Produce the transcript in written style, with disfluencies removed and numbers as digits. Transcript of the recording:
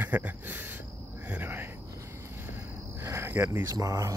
Anyway, getting these miles.